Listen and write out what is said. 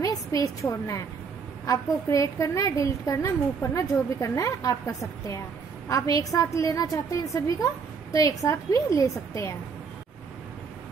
हमें स्पेस छोड़ना है। आपको क्रिएट करना है, डिलीट करना है, मूव करना, जो भी करना है आप कर सकते हैं। आप एक साथ लेना चाहते हैं इन सभी का तो एक साथ भी ले सकते हैं।